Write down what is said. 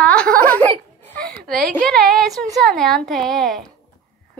왜 그래, 순수한 애한테.